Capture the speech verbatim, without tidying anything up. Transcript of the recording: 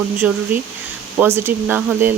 জরুরি। পজিটিভ না হলে।